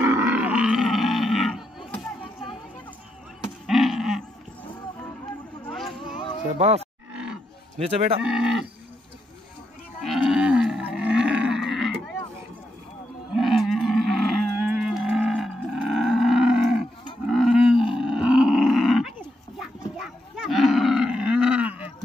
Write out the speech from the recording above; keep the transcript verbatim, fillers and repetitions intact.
शाबाश, नीचे बेटा।